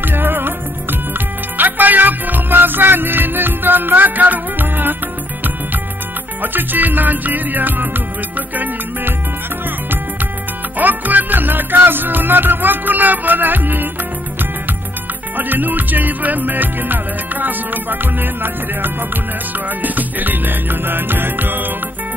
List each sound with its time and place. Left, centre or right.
0.0 s music: right
6.4 s music: right
10.8 s music: right
15.3 s music: right